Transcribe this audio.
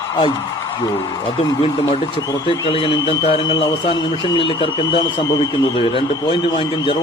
അയ്യോ, അതും വീണ്ടും അടിച്ച് പുറത്തേക്ക് കളിയാൻ ഇന്ത്യൻ താരങ്ങൾ. അവസാന നിമിഷങ്ങളിലേക്ക് അവർക്ക് എന്താണ് സംഭവിക്കുന്നത്? 2 പോയിന്റ് വാങ്ങിക്കാൻ.